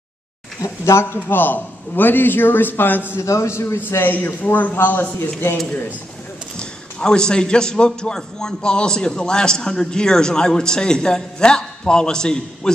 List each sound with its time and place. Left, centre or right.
0.6 s speech: left
1.3 s a man's voice: left
3.2 s a man's voice: left
3.6 s a man's voice: left
4.1 s a man's voice: left
6.5 s a man's voice: centre